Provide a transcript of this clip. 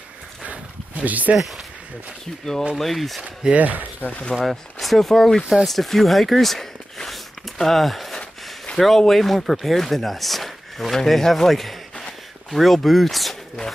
What'd you say? They're cute little old ladies. Yeah. Passing by us. So far we've passed a few hikers. They're all way more prepared than us. They have like real boots. Yeah.